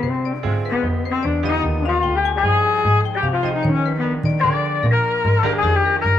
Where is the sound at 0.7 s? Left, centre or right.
Centre.